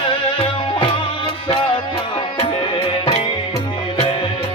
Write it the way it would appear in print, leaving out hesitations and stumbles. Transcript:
(no speech)